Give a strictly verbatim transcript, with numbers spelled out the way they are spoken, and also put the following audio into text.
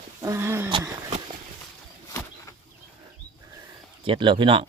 เจ็ดแล้วพี่น้อง